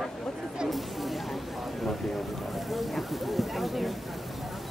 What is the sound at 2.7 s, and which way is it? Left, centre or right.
Speech, centre.